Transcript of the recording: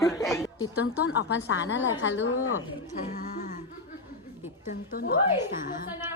ติดต้นต้นออกพรรษานั่นแหละค่ะลูกค่ะ ติดต้นต้นออกพรรษา